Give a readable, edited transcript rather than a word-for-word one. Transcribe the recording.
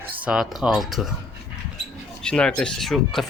Saat 6. Şimdi arkadaşlar şu kafe.